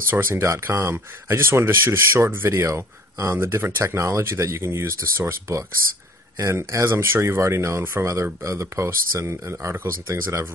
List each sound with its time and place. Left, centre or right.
0.1 s speech: right